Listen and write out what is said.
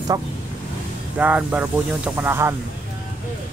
Tok dan berbunyi untuk menahan.